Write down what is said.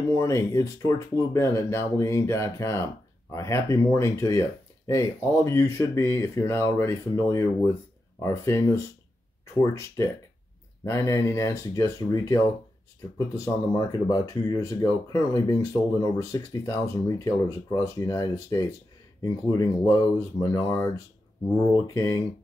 Morning. It's Torch Blue Ben at noveltyinc.com. A happy morning to you. Hey, all of you should be, if you're not already familiar with our famous Torch Stick. $9.99 suggested retail. To put this on the market about 2 years ago. Currently being sold in over 60,000 retailers across the United States, including Lowe's, Menards, Rural King,